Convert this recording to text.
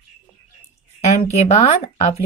M के बाद आप।